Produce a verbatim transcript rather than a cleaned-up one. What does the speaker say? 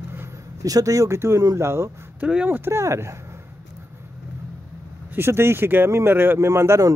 Si yo te digo que estuve en un lado, te lo voy a mostrar. Si yo te dije que a mí me, me mandaron